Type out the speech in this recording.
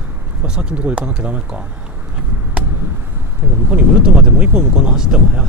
これさっきのとこ行かなきゃダメか。でも向こうにぐるっとまでもう一本向こうの走った方が早い。